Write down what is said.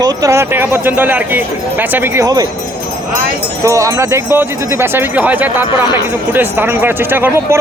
70,000 টাকা পর্যন্ত হলে আর কি বেচা বিক্রি হবে। তো আমরা দেখবো যে যদি বেচা বিক্রি হয়ে যায়, তারপর আমরা কিছু ফুটেজ ধারণ করার চেষ্টা করবো।